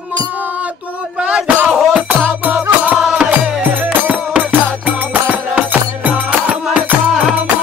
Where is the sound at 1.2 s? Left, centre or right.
Right.